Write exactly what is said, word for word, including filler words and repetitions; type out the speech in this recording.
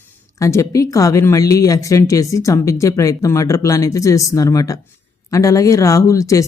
అని చెప్పి కావ్యని మళ్ళీ యాక్సిడెంట్ చేసి చంపించే ప్రయత్నం, మర్డర్ ప్లాన్ అయితే చేస్తున్నారు అనమాట. అండ్ అలాగే రాహుల్ చేస్తున్న.